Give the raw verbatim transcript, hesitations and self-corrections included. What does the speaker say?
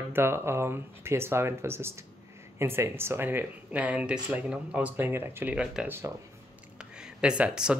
The um, P S five, and it was just insane. So anyway, and it's like, you know, I was playing it actually right there. So there's that. So.